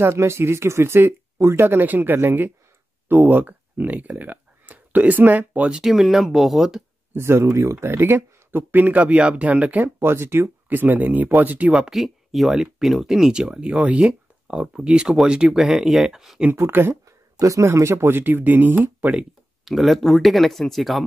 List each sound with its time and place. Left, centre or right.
0.0 s speech: right
5.8 s speech: centre
7.2 s speech: right
11.7 s speech: centre
16.4 s speech: right
17.4 s speech: right
19.6 s speech: centre